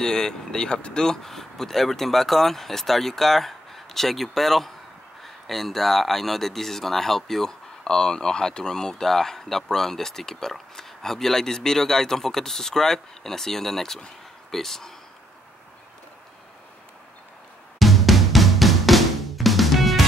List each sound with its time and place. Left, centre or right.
0.0 s speech: centre
17.7 s drum: centre